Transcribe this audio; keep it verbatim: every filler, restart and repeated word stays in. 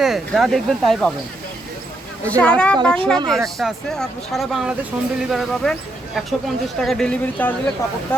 যা দেখবেন তাই পাবেন। এই যে সারা লাস্ট কালেকশন আর বাংলাদেশ। একটা আছে, আপনি সারা বাংলাদেশ হোম ডেলিভারি পাবেন। একশো পঞ্চাশ টাকা ডেলিভারি চার্জ দিলে কাপড়টা।